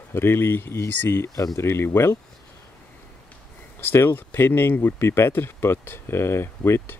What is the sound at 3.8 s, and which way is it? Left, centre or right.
Speech, left.